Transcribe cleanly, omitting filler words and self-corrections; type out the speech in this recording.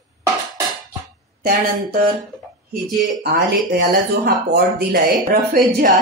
त्यानंतर ही जे आले याला जो हा पॉट दिलाय, रफेज जे.